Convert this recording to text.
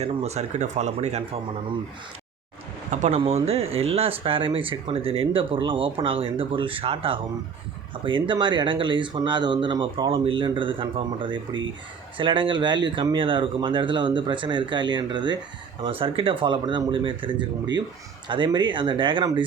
நம்ம சர்க்யூட்டை ஃபாலோ பண்ணி கன்ஃபார்ம் பண்ணணும். அப்போ நம்ம வந்து எல்லா ஸ்பேரையுமே செக் பண்ணி தெரியும், எந்த பொருள்லாம் ஓப்பன் ஆகும், எந்த பொருள் ஷார்ட் ஆகும், அப்போ எந்த மாதிரி இடங்கள்ல யூஸ் பண்ணால் அது வந்து நம்ம ப்ராப்ளம் இல்லைன்றது கன்ஃபார்ம் பண்ணுறது எப்படி. சில இடங்கள் வேல்யூ கம்மியாக தான் இருக்கும், அந்த இடத்துல வந்து பிரச்சனை இருக்கா இல்லையான்றது நம்ம சர்க்யூட்டை ஃபாலோ பண்ணி தான் முழுமையாக தெரிஞ்சுக்க முடியும். அதேமாதிரி அந்த டயக்ராம்.